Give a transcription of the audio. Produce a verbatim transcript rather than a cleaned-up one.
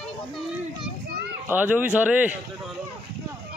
आ जाओ भी सारे।